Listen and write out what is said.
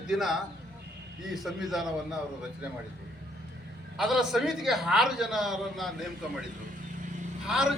ದಿನ ಈ ಸಂವಿಧಾನವನ್ನು ಅವರು ರಚನೆ ಮಾಡಿದರು. ಅದರ ಸಮಿತಿಗೆ ಆರು ಜನರನ್ನು ನೇಮಕ ಮಾಡಿದರು. ಆರು.